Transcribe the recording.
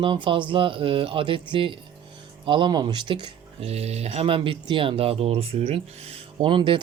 Fazla adetli alamamıştık. Hemen bitti yani daha doğrusu ürün. Onun